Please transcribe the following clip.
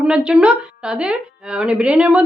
জন্য তাদের মানে ব্রেনের মধ্যে।